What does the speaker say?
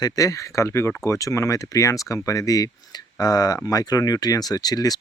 అయితే కలిపి కొట్టుకోవచ్చు. మనమైతే ప్రియాన్స్ కంపెనీది micro nutrients chilli.